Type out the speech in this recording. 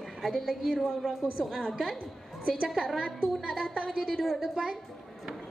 Ada lagi ruang-ruang kosong ah, kan? Saya cakap ratu nak datang je dia duduk depan.